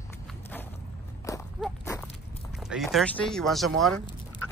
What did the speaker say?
Are you thirsty? You want some water?